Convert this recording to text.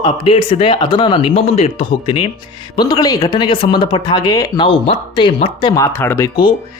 Updates ಇದೆ, ಅದನ್ನು ನಾನು ನಿಮ್ಮ ಮುಂದೆ ಇಡ್ತಾ ಹೋಗ್ತೀನಿ. ಬಂಧುಗಳೇ, ಈ ಘಟನೆಗೆ ಸಂಬಂಧಪಟ್ಟ ಹಾಗೆ ನಾವು ಮತ್ತೆ ಮತ್ತೆ ಮಾತಾಡಬೇಕು.